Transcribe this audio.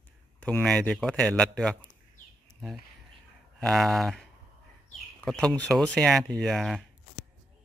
Thùng này thì có thể lật được. Đấy. Có thông số xe thì.